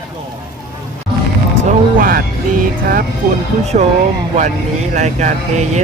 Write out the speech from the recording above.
สวัสดีครับคุณผู้ชมวันนี้รายการเพเย